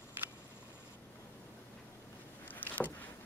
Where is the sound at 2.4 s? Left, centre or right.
Left.